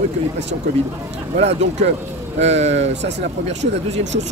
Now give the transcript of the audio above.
Que les patients Covid. Voilà, donc ça c'est la première chose. La deuxième chose,